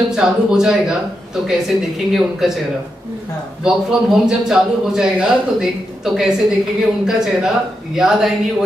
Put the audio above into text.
जब चालू हो जाएगा तो कैसे देखेंगे उनका चेहरा। Work from home जब चालू हो जाएगा तो कैसे देखेंगे उनका चेहरा, याद आएंगी।